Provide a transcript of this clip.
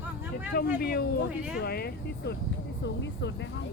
จุดชมวิวที่สวยที่สุดที่สูงที่สุดในฮ่อง